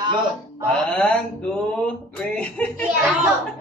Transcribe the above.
Look. One, two, three. Yeah.